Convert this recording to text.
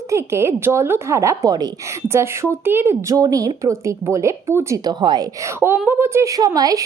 থেকে জলধারা পড়ে, যা সতীর যোনির প্রতীক বলে পূজিত হয়। অম্বুবাচীর সময়।